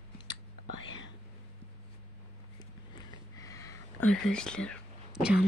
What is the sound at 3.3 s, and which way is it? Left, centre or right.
Whispering, centre.